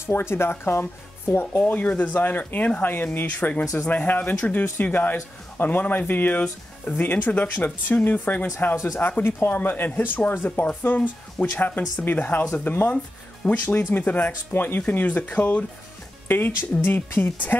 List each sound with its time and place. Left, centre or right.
0.0 s speech: left
1.4 s speech: left
10.9 s speech: left
12.9 s speech: left
13.7 s speech: left
16.3 s speech: left